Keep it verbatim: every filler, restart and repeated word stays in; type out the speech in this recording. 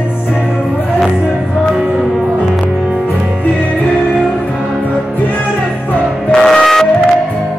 Silhouettes of on the wall. With you, I'm a beautiful man.